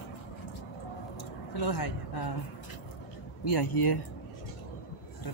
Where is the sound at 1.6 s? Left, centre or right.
Left.